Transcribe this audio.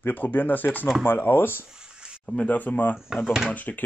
Wir probieren das jetzt nochmal aus. Haben mir dafür mal einfach mal ein Stück